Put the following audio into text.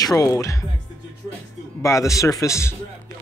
Controlled by the surface.